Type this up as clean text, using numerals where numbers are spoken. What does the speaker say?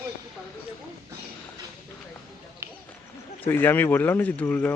তো এই যে আমি বললাম না যে দুর্গা।